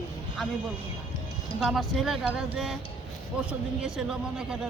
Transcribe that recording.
আমি বলবো না। কিন্তু আমার ছেলেটারে যে পরশু দিন গেছিল মনে করে।